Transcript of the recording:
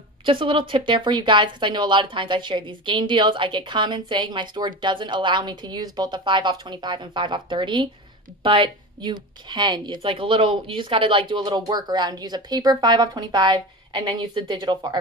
Just a little tip there for you guys, because I know a lot of times I share these Gain deals. I get comments saying my store doesn't allow me to use both the 5 off 25 and 5 off 30, but you can. It's like a little, you just got to like do a little workaround. Use a paper 5 off 25 and then use the digital.